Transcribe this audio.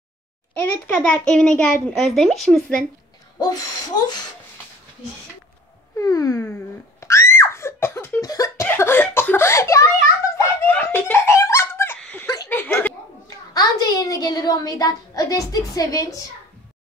Evet Kader, evine geldin. Özlemiş misin? Of of. Ya yandım sen de. Anca yerine gelir o meydan. Ödeştik Sevinç.